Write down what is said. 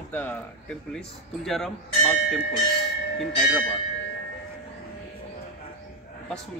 The temple is Tuljaram Bagh Temples in Hyderabad. First we